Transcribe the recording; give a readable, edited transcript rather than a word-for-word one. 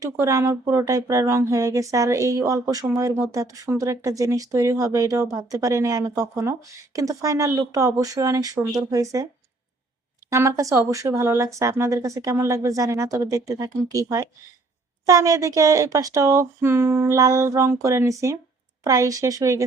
একটু করে আমার পুরোটাই প্রায় রং হয়ে গেছে। আর এই অল্প সময়ের মধ্যে এত সুন্দর একটা জিনিস তৈরি হবে এটাও ভাবতে পারিনি আমি কখনো। কিন্তু ফাইনাল লুকটা অবশ্যই অনেক সুন্দর হয়েছে। আমার কাছে অবশ্যই ভালো লাগছে। আপনাদের কাছে কেমন লাগবে জানি না, তবে দেখতে থাকেন কি হয়। তা আমি এদিকে এই পাশটাও লাল রং করে নিছি, প্রায় শেষ হয়ে গেছে।